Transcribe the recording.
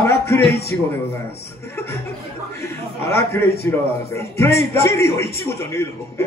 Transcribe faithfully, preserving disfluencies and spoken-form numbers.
荒くれいちごでございます。荒くれいちごなんですよ。 Play チェリーはイチゴじゃねえだろ。